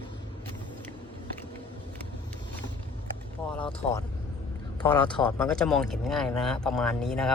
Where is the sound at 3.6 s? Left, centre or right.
Centre.